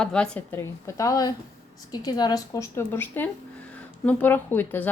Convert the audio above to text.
23. Питала, скільки зараз коштує бурштин? Ну, порахуйте.